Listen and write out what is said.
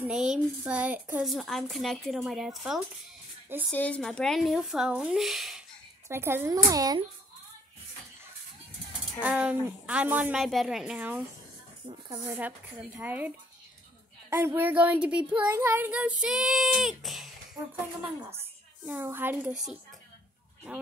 Name, but because I'm connected on my dad's phone. This is my brand new phone. It's my cousin Luann. I'm on my bed right now. I'm not covered up because I'm tired. And we're going to be playing hide and go seek. We're playing Among Us. No, hide and go seek.